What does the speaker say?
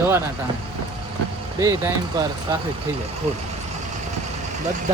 જવાના ટાણે બે ટાઈમ પર ટ્રાફિક થઈ જાય ફૂલ બધા.